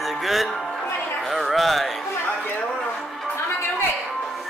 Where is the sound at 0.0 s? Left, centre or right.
Centre.